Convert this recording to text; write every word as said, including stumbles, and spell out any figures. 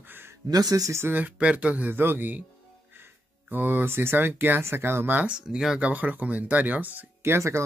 No sé si son expertos de Dogi o si saben qué ha sacado más. Digan acá abajo en los comentarios qué ha sacado.